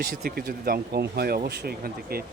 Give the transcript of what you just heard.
দেশে থেকে যদি দাম কম হয় অবশ্যই এখান থেকে।